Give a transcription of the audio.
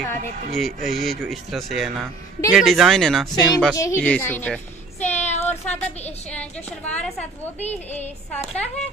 ये जो इस तरह से है ना, ये डिजाइन है ना सेम, बस यही सूट है। और सादा भी जो शलवार है साथ वो भी सादा है।